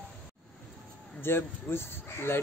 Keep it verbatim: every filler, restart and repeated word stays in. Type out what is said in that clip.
जब उस लड़के।